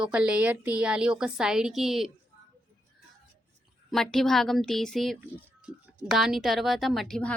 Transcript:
ఒక లేయర్ తీయాలి. ఒక సైడ్కి మట్టి భాగం తీసి దాని తర్వాత మట్టి భాగం.